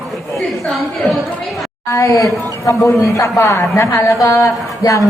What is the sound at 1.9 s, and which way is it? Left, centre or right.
Speech, left.